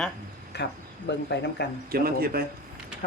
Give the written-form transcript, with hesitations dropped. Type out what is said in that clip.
ครับ เบิ่งไปนำกัน เขียนวันที่ไป